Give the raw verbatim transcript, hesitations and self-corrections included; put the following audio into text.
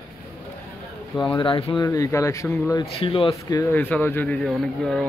তো আমাদের আইফোনের এই কালেকশনগুলোই ছিল আজকে। এছাড়াও যদি যে অনেকগুলো আরও।